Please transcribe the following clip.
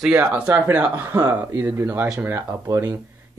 So yeah, I'm sorry for not either doing the live stream or not uploading.